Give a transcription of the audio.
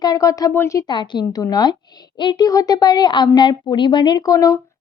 কথা বলছি তা কিন্তু নয়, এটি হতে পারে আপনার পরিবারের কোনো।